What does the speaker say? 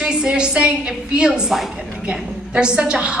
They're saying it feels like it again. There's such a